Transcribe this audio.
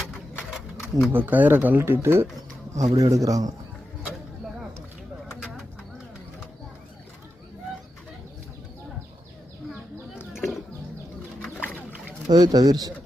இப்போ கயிறை கழட்டிட்டு அப்படியே எடுக்கிறாங்க. ஏய் தவிர்ச்சு.